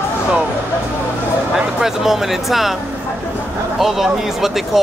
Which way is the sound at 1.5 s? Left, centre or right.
Centre.